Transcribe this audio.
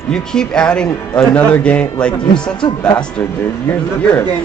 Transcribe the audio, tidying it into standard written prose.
You keep adding another game. Like, you're such a bastard, dude. You're a